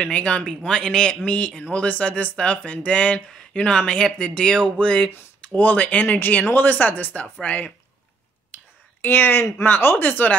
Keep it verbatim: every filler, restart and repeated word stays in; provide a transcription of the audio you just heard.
And they gonna be wanting that meat and all this other stuff. And then, you know, I'm gonna have to deal with all the energy and all this other stuff, right? And my oldest daughter,